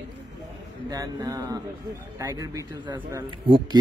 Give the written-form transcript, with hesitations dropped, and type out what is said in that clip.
Then tiger beetles as well. Okay.